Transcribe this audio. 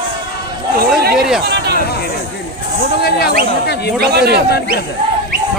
Holi गेरिया। मोटो गेरिया।